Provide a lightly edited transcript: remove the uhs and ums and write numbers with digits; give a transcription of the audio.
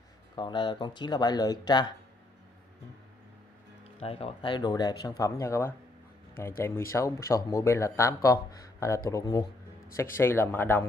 Còn đây là con 9 là 7 L Extra. Đây các bác thấy đồ đẹp sản phẩm nha các bác. Ngày chạy 16 sổ, mỗi bên là 8 con, hay là tụ lột nguồn. Sexy là mạ đồng.